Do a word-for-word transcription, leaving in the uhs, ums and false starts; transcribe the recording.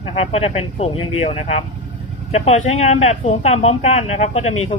นะครับ ก็จะเป็นสูงอย่างเดียวนะครับ จะเปิดใช้งานแบบสูงต่ำพร้อมกันนะครับ ก็จะมีส